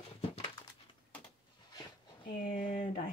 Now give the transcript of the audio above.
And I